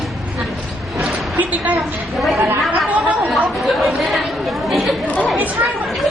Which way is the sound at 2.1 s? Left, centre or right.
Centre.